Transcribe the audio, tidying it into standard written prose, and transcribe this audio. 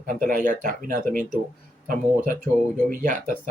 antarāyā ca vināsamentu. Dhammo dhajo yo viya tassa